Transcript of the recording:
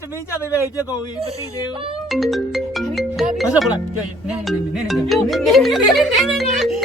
တမင်းကြပဲပဲပြက်ကုန်ပြီမသိသေးဘူး။ဘာဆက်ပလိုက်ပြောနေနေနေနေနေနေနေ။